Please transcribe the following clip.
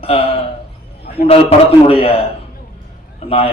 மூன்றாவது படத்தினுடைய நாயகன்.